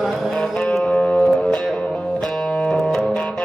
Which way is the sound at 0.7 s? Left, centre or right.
Centre.